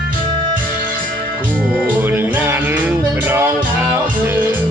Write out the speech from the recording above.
คู่หนึ่งนั้นเป็นรองเท้าเธอ